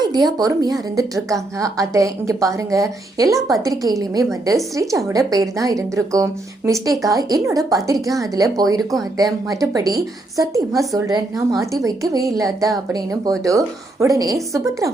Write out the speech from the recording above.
அமைதியா பொறுமையா இருந்துட்டு இருக்காங்க. அத்தை இங்க பாருங்க, எல்லா பத்திரிகையிலுமே வந்து ஸ்ரீஜாவோட பேர் தான் இருந்திருக்கும். மிஸ்டேக்கா என்னோட பத்திரிக்கை அதுல போயிருக்கும் அத்தை. மற்றபடி சத்தியமா சொல்றேன், நான் மாத்தி வைக்கவே இல்லை அத்தை அப்படின்னு போது உடனே சுபத்ரா.